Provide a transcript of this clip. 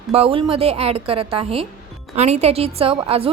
बाऊलमध्ये add करत आहे आणि त्याची चव अजून.